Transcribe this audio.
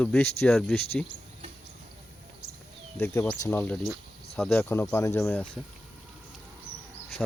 বৃষ্টি আর বৃষ্টি দেখতে পাচ্ছেন অলরেডি ছাদে এখনো পানি জমে আছে।